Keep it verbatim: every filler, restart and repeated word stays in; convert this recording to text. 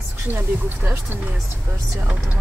Skrzynia biegów też, to nie jest wersja automatyczna.